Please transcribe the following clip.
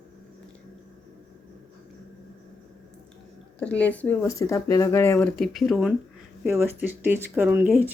तर लेस व्यवस्थित आपल्याला गळ्यावरती फिरवून व्यवस्थित स्टिच करून घ्यायची.